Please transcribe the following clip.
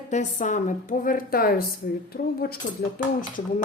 Те саме повертаю свою трубочку для того, щоб у